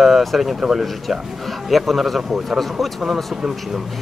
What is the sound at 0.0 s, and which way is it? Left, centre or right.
Speech, centre.